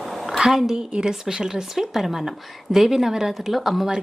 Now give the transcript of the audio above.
Hi అండి, ఈరోజు special recipe పరమాన్నం. దేవి నవరాత్రిలో అమ్మవారికి.